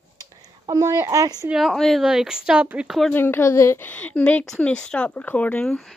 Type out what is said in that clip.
I might accidentally, like, stop recording because it makes me stop recording.